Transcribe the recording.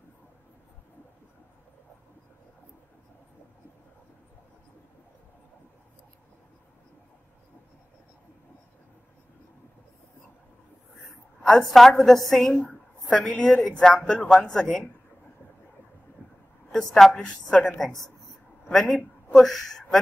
I'll start with the same familiar example once again to establish certain things. When